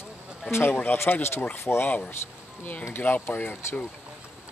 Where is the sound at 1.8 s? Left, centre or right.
Left.